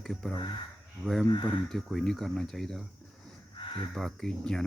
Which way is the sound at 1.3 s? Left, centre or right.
Left.